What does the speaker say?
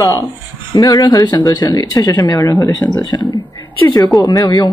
没有任何的选择权利，确实是没有任何的选择权利。拒绝过没有用。